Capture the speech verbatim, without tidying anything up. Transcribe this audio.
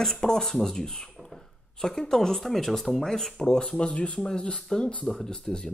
Mais próximas disso. Só que então, justamente, elas estão mais próximas disso, mais distantes da radiestesia.